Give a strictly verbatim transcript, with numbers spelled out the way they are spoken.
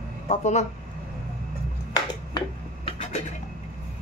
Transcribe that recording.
பாப்போமா?